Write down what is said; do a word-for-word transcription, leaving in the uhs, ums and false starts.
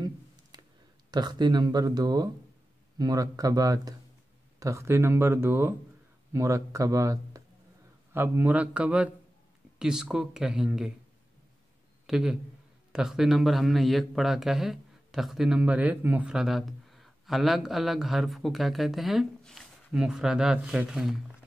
तख्ती नंबर दो मुरक्कबात। तख्ती नंबर दो मुरक्कबात। अब मुरक्कबात किसको कहेंगे? ठीक है, तख्ती नंबर हमने एक पढ़ा, क्या है? तख्ती नंबर एक मुफरदात। अलग अलग हर्फ को क्या कहते हैं? मुफरदात कहते हैं।